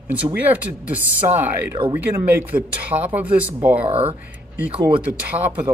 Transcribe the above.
And so we have to decide, are we going to make the top of this bar equal with the top of the